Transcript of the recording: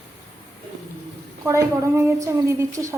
কড়াই গরম হয়ে গেছে, আমি দিয়ে দিচ্ছি।